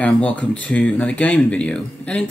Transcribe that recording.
And welcome to another gaming video. And in